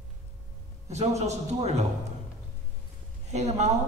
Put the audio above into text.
En zo zal ze doorlopen. Helemaal.